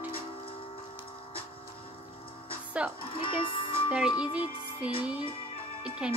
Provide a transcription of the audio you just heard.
So you can very easy to see it can.